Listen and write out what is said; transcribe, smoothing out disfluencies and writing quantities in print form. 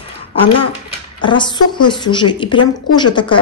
Она рассохлась уже, и прям кожа такая.